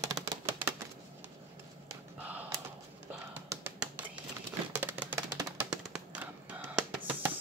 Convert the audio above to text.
Boba tea. Num nums.